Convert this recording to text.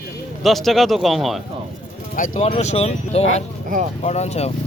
10 টাকা তো কম হয়। ভাই তোমার রসুন তোমার কটা আনছো?